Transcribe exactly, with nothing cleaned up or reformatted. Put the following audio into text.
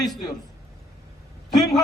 istiyoruz. Tüm